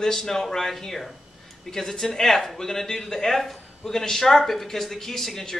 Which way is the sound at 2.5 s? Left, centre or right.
Centre.